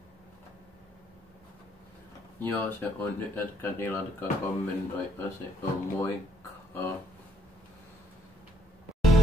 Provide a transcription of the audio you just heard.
Joo, se on nyt, jätkä tilatkaa, kommentoikaa, se on moikka.